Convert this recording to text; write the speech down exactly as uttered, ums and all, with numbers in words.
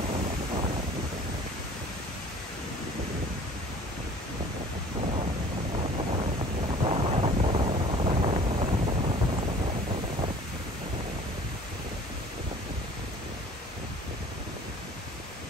(no speech)